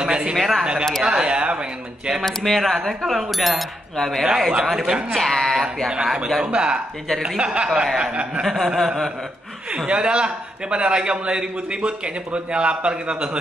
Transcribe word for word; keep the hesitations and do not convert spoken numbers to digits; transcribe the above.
Masih merah tapi ya. Ya, pengen mencet. Yang masih merah, tapi kalau yang udah nggak merah ya jangan dipencet ya kan. Coba-coba. Jangan cari ribut kalian. Ya udahlah, daripada Raiga mulai ribut-ribut, kayaknya perutnya lapar, kita tunggu.